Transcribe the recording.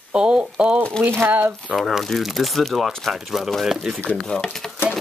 Oh, we have... Oh no, dude, this is the deluxe package, by the way, if you couldn't tell.